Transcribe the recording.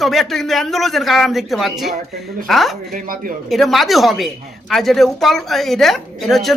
তবে একটা কিন্তু অ্যান্ডালুসিয়ান কালার আমি দেখতে পাচ্ছি। হ্যাঁ, এটা মাদি হবে। আর যেটা উপাল, এটা হচ্ছে।